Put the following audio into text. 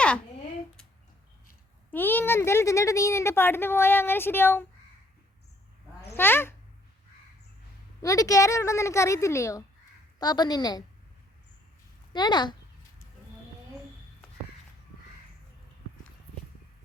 നീ ഇങ്ങ് എന്തെങ്കിലും തിന്നിട്ട് നീ നിന്റെ പാട്ടിന് പോയാ അങ്ങനെ ശരിയാവും? ഏ, ഇങ്ങോട്ട് കയറി വരണമെന്ന് നിനക്ക് അറിയത്തില്ലയോ പാപ്പം തിന്നാൻ? നേടാ.